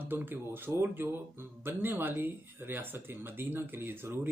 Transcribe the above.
के वो उसूल जो बनने वाली रियासत मदीना के लिए ज़रूरी।